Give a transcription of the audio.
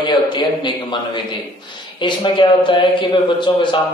ये होती है निगमन विधि। इसमें क्या होता है कि वे बच्चों के सामने।